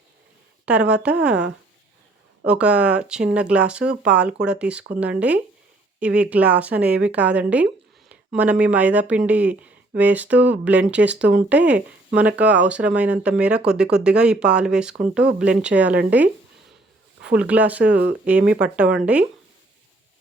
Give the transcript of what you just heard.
తర్వాత ఒక చిన్న గ్లాసు పాలు కూడా తీసుకుందండి. ఇవి గ్లాస్ అనేవి కాదండి, మనం ఈ మైదా పిండి వేస్తూ బ్లెండ్ చేస్తూ ఉంటే మనకు అవసరమైనంత మేర కొద్ది కొద్దిగా ఈ పాలు వేసుకుంటూ బ్లెండ్ చేయాలండి. ఫుల్ గ్లాసు ఏమీ పట్టవండి.